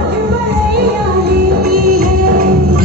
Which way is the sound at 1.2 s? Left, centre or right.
Right.